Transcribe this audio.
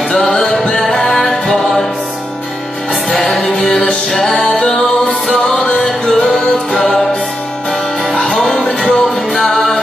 All the bad boys are standing in the shadows. All the good girls are home with broken hearts.